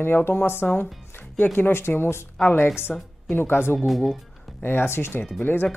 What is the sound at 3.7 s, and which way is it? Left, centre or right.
Speech, centre.